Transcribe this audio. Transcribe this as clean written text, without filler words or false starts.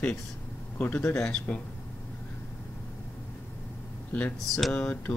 Fix. Go to the dashboard. Let's do.